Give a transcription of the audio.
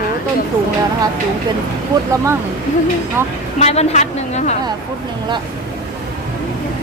ต้นสูงแล้วนะคะ สูงเป็นฟุตแล้วมั้งเนาะ ไม้บรรทัดหนึ่งอะค่ะ ฟุตหนึ่งละ